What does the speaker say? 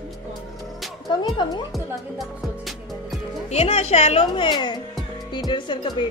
Come here, come here. ये ना शैलोम है, पीटर सर का बेटा।